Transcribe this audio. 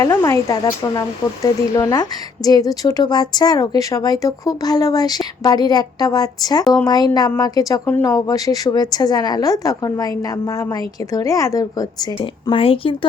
মাই দাদা প্রণাম করতে দিল না, যেহেতু ছোট বাচ্চা আর ওকে সবাই তো খুব ভালোবাসে, বাড়ির একটা বাচ্চা। তো মায়ের নাম্মাকে যখন নববর্ষের শুভেচ্ছা জানালো তখন মায়ের নাম্মা মাইকে ধরে আদর করছে। মাই কিন্তু।